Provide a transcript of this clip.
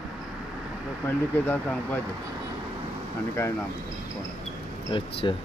खंय लिकेज आसा सांगपाचें आनी कांय ना कोण. अच्छा.